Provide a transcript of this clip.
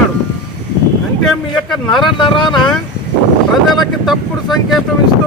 అంటే మీ యొక్క నర నరాన ప్రజలకి తప్పుడు సంకేతం ఇస్తూ.